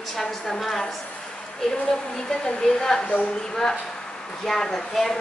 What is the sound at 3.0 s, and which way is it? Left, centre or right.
Speech, left.